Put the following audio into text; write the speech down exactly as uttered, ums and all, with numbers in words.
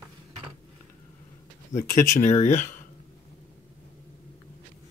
The kitchen area.